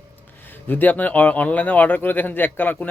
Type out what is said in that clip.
যদি আপনি অনলাইনে অর্ডার করে দেখেন যে এক কালার কোনো।